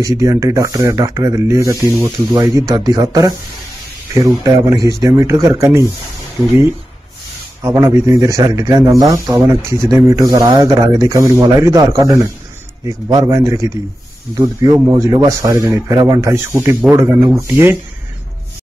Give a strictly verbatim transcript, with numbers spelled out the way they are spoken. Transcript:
सीधी entry doctor doctor लेकर तीन बोतल दवाई की दादी खातर। फिर उल्टा अपने खींच दिया मीटर घर का नहीं, क्योंकि अपना भी इतनी देर से डिटेन जाता तो अपने खींच दिया मीटर घर आया। घर आके देखा मेरी माला धार काटन एक बार बांध रखी थी। दूध पियो मौज लो बस सारे जने। फिर अपन ठाई स्कूटी बोर्ड करने उल्टी है।